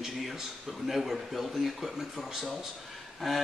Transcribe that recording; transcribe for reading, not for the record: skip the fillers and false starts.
Engineers, but now we're building equipment for ourselves.